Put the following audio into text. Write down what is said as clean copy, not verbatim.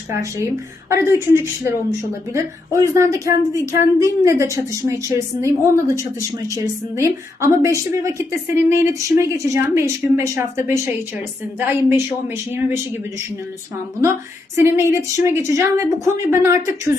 Karşıyayım. Arada üçüncü kişiler olmuş olabilir. O yüzden de kendimle de çatışma içerisindeyim. Onunla da çatışma içerisindeyim. Ama beşli bir vakitte seninle iletişime geçeceğim. 5 gün, 5 hafta, 5 ay içerisinde. Ayın 5'i, 15'i, 25'i gibi düşünün lütfen bunu. Seninle iletişime geçeceğim ve bu konuyu ben artık çözeceğim.